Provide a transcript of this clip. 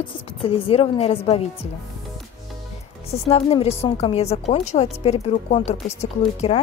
Специализированные разбавители. С основным рисунком я закончила, теперь беру контур по стеклу и керамике.